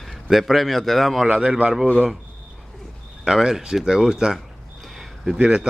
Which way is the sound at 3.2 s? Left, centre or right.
Centre.